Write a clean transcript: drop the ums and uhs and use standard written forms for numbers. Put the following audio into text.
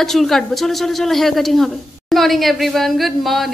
চুল কাটবো, চলো চলো চলো, হেয়ার কাটিং হবে। Morning everyone, good morning.